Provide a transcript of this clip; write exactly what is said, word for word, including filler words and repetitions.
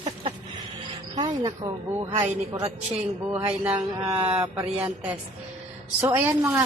Ay, nako, buhay ni Kuratching, buhay ng ah, Parientes. So, ayan mga.